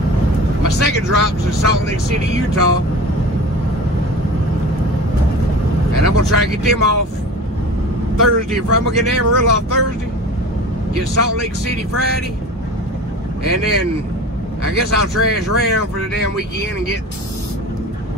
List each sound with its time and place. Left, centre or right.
0.7 s speech: right
6.0 s speech: right
8.7 s speech: right
11.0 s speech: right
13.4 s speech: right